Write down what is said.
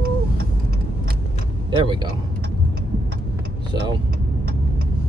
There we go. So.